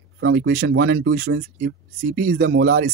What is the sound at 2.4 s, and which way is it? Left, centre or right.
Speech, right.